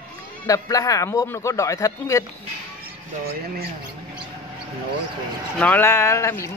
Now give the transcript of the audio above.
Đập là há mồm nó có đói thật không biết. Đói em mới hả? Nó là bị.